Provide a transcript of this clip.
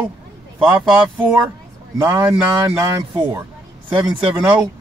554-9994. 770.